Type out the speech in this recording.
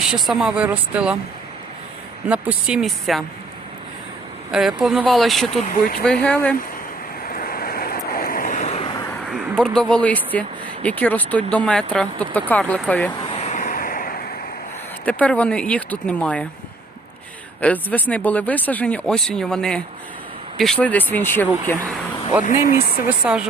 Ще сама виростила на пусті місця. Планувала, що тут будуть вейгели бордоволисті, які ростуть до метра, тобто карликові. Тепер їх тут немає. З весни були висаджені, осінню вони пішли десь в інші руки. Одне місце висаджувала.